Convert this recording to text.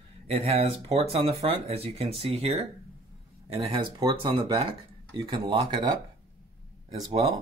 It has ports on the front, as you can see here, and it has ports on the back. You can lock it up as well.